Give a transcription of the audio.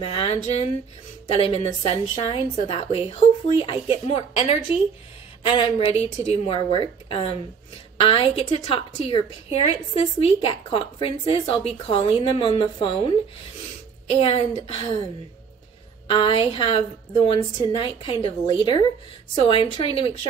Imagine that I'm in the sunshine, so that way hopefully I get more energy and I'm ready to do more work. I get to talk to your parents this week at conferences. I'll be calling them on the phone, and I have the ones tonight kind of later, so I'm trying to make sure.